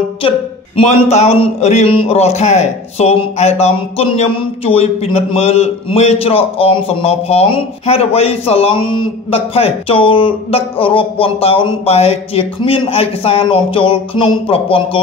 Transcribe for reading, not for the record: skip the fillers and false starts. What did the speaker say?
ជិត10000តោនរៀងរាល់ខែ។ សូមឯកឧត្តមគុណញឹមជួយពិនិត្យមើលមេច្រកអមសំណផង ហេតុអ្វីសាឡង់ដឹកផេះចូលដឹករាប់ពាន់តោនបែរជាគ្មានឯកសារនាំចូលក្នុងប្រព័ន្ធគ?